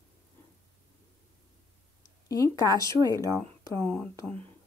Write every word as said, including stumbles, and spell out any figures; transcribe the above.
E encaixo ele, ó, pronto.